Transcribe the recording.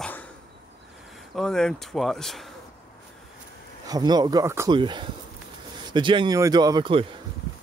Oh, them twats have not got a clue. They genuinely don't have a clue.